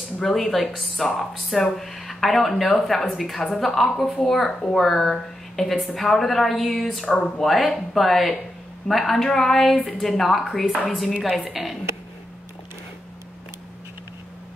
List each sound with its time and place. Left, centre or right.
0.2 s speech: centre
4.5 s a child's voice: centre
4.7 s speech: centre
7.2 s a child's voice: centre
7.4 s a woman's voice: centre